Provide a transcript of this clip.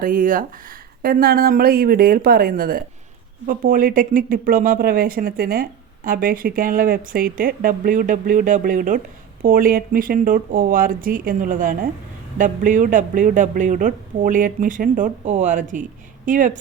അറിയുക എന്നാണ് നമ്മൾ ഈ വീഡിയോയിൽ പറയുന്നത്. അപ്പോൾ പോളിടെക്നിക് ഡിപ്ലോമ പ്രവേശനത്തിന് അപേക്ഷിക്കാനുള്ള വെബ്സൈറ്റ് www.polyadmission.org എന്നുള്ളതാണ്. www.polyadmission.org. ഈ.